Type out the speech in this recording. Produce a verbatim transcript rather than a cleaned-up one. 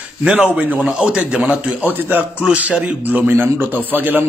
Ne n'aw bɛ ɲɔgɔn na, aw tɛ jamana to yen, aw tɛ taa clochard dulɔminani dɔ ta fakɛla.